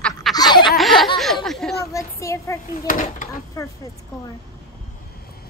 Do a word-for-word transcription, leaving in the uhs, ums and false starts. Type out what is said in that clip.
Well, let's see if I can get a perfect score.